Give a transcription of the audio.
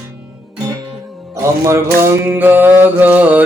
আমার ভাঙ্গা ঘর।